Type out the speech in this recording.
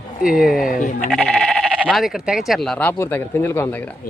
మాది ఇక్కడ తెగచర్ల, రాపూర్ దగ్గర, పెంజలకోన దగ్గర.